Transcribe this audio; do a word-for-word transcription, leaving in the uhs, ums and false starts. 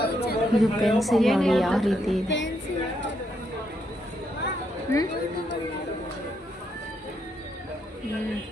ಇದು ಪೆನ್ಸಿಲ್ ನೋಡಿ ಯಾವ ರೀತಿ ಇದೆ. ಹ್ಞೂ ಹ್ಞೂ.